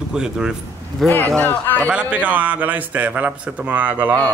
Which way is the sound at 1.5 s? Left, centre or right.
Left.